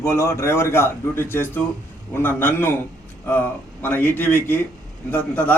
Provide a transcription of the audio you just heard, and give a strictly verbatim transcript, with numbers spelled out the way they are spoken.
డిపోలో డ్రైవర్గా డ్యూటీ చేస్తూ ఉన్న నన్ను ఆ, మన ఈటీవీకి ఇంత ఇంత.